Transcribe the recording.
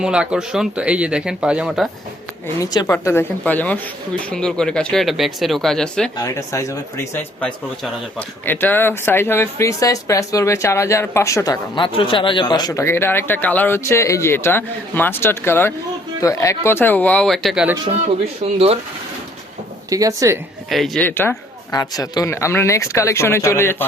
মূল আকর্ষণ। তো এই যে দেখেন পাজামাটা, এই নিচের পাটটা দেখেন, পাজামা খুবই সুন্দর করে কাজ করে। এটা ব্যাক সাইডেও কাজ আছে। আর এটা সাইজ হবে free size, price পড়বে 4500। এটা সাইজ হবে free size, price পড়বে 4500 টাকা, মাত্র 4500 টাকা। এটা আরেকটা কালার হচ্ছে এই যে এটা মাস্টার্ড কালার। তো এক কথায় ওয়াও একটা কালেকশন, খুবই সুন্দর, ঠিক আছে? এই যে এটা। আচ্ছা, তো আমরা নেক্সট কালেকশনে চলে যাচ্ছি।